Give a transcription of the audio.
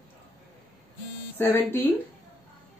17.